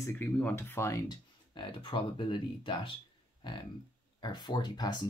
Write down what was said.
Basically, we want to find the probability that our 40 passengers.